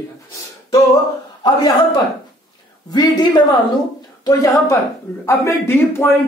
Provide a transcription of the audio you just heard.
तो अब यहां पर VD में मान लू तो यहां पर अब मैं D point।